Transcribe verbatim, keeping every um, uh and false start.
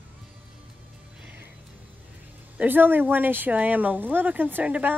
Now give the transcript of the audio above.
There's only one issue I am a little concerned about.